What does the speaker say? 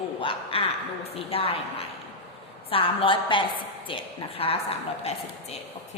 วก อ่ะ ดูซิได้ไหม 387 นะคะ 387 โอเค